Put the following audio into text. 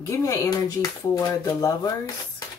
Give me an energy for the Lovers.